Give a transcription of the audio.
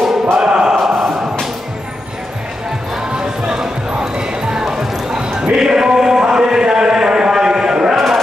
बाबा। मिक्रोफोन हम देने जा रहे हैं बड़े भाई।